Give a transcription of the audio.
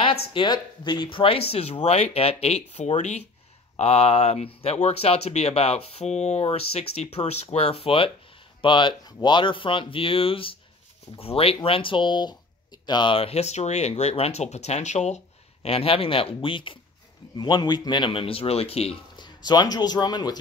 That's it. The price is right at $840. That works out to be about $460 per square foot. But waterfront views, great rental history and great rental potential. And having that 1 week minimum is really key. So I'm Jules Roman with